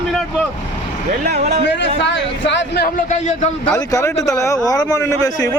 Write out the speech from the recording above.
Minute बस। मेरे साथ में हम लोग का ये அது கரெக்ட் தல, ஓரமா நின்று பேசி.